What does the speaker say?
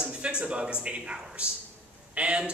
And fix a bug is 8 hours. And